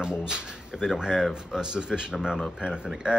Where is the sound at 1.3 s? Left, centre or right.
Centre.